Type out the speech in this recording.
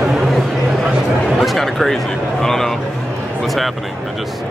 It's kind of crazy. I don't know what's happening. I just